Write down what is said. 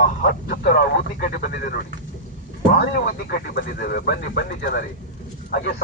10 ತರ ಊದಿಕಡ್ಡಿ ಬಂದಿದೆ ನೋಡಿ. ಭಾರಿ ಊದಿಕಡ್ಡಿ ಬಂದಿದ್ದೇವೆ. ಬನ್ನಿ ಬನ್ನಿ ಜನರೇ. ಹಾಗೆ.